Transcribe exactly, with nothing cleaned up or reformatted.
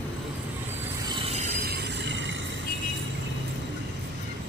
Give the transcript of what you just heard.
(no speech)